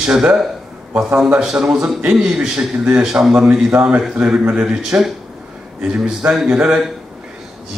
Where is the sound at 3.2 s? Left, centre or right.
Centre.